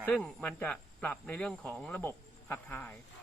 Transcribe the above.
ซึ่งมันจะปรับในเรื่องของระบบขับถ่าย